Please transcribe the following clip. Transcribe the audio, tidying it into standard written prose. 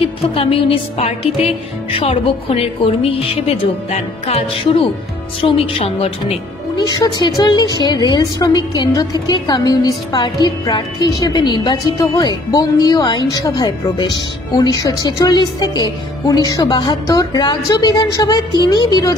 Communist পার্টিতে সর্বক্ষণের কর্মী হিসেবে যোগদান। কাজ শুরু শ্রমিক সংগঠনে। 1946-এ রেল শ্রমিক কেন্দ্র থেকে কমিউনিস্ট পার্টির প্রার্থী হিসেবে নির্বাচিত হয়ে বঙ্গীয় আইনসভায় প্রবেশ। 1946 থেকে 1972 রাজ্য বিধানসভায় তিনিই বিরোধী।